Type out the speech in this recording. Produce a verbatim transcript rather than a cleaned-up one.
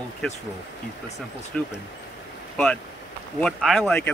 KISS rule, keep it simple, stupid. But what I like